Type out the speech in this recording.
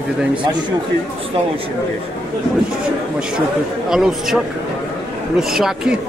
Wiedeński. Maściuchy 180. Maściuchy. A lustrzak? Lustrzaki?